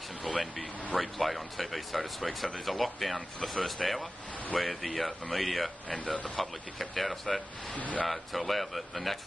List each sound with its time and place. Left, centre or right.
0.3 s vehicle: centre
0.9 s speech: centre
7.7 s speech: left
8.0 s speech: centre